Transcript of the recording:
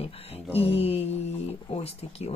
Да. І ось такі.